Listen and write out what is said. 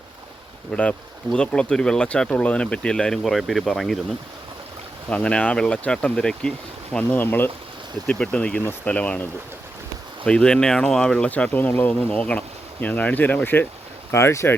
ഇവിടെ പൂതക്കുളത്തൊരു വെള്ളച്ചാട്ടം ഉള്ളതിനെ പറ്റി എല്ലാവരും കുറേ പേര് പറഞ്ഞിരുന്നു. അപ്പോൾ അങ്ങനെ ആ വെള്ളച്ചാട്ടം തിരക്കി വന്ന് നമ്മൾ എത്തിപ്പെട്ട് നിൽക്കുന്ന സ്ഥലമാണിത്. അപ്പോൾ ഇത് തന്നെയാണോ ആ വെള്ളച്ചാട്ടം എന്നുള്ളതൊന്ന് നോക്കണം. ഞാൻ കാണിച്ചു തരാം. പക്ഷേ കാഴ്ച.